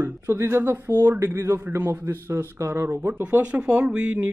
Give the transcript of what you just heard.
So these are the 4 degrees of freedom of this SCARA robot. So first of all, we need